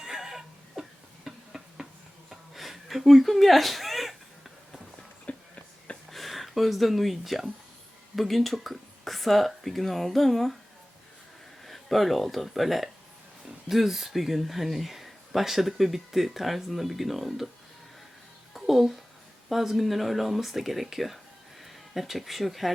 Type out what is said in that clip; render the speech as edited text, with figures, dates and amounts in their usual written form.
Uykum geldi. O yüzden uyuyacağım. Bugün çok kısa bir gün oldu ama böyle oldu. Böyle düz bir gün, hani başladık ve bitti tarzında bir gün oldu. Cool. Bazı günler öyle olması da gerekiyor. Yapacak bir şey yok. Her